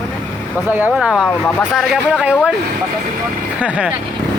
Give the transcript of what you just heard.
Basta gyapon na, mabasa ra gyapon na kay uwan. Basta singon.